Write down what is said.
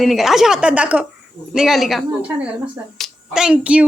निघाली. अशा हातात दाखव, निघाली का? छान निघालं, मस्त. Thank you.